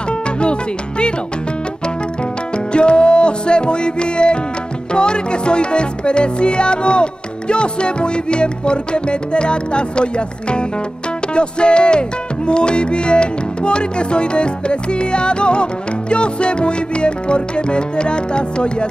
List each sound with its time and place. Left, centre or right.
0.4 s music: left
2.5 s music: left